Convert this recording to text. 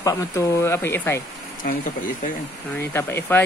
Tapak motor apa, FI? Ha, ni tapak EFI kan? Ha, ni tapak FI.